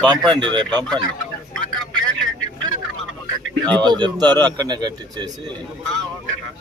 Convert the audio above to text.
పంపండి, రేపు పంపండి. వాళ్ళు చెప్తారు, అక్కడనే కట్టించేసి.